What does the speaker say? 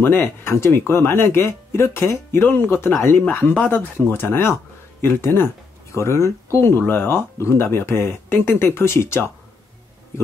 때문에 장점이 있고요. 만약에 이렇게 이런 것들은 알림을 안 받아도 되는 거잖아요. 이럴 때는 이거를 꾹 눌러요. 누른 다음에 옆에 땡땡땡 표시 있죠.